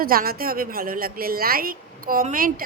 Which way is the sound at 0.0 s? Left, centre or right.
Right.